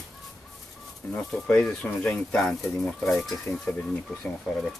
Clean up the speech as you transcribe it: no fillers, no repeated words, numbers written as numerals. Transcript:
Nel nostro paese sono già in tanti a dimostrare che senza veleni possiamo fare le